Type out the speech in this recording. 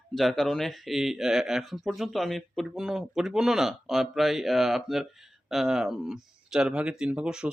যার কারণে এই এখন পর্যন্ত আমি পরিপূর্ণ, পরিপূর্ণ না, প্রায় আপনার ৪ ভাগে ৩ ভাগও।